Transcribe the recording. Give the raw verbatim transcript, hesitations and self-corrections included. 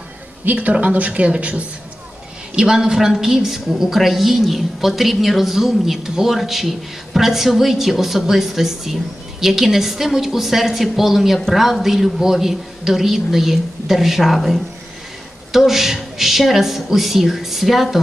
Віктор Анушкевичус. Івано-Франківську, Україні потрібні розумні, творчі, працьовиті особистості, які нестимуть у серці полум'я правди й любові до рідної держави. Тож ще раз усіх святом.